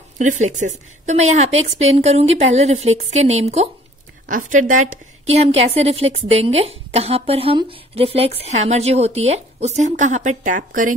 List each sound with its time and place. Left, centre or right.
0.2 s a woman's voice: right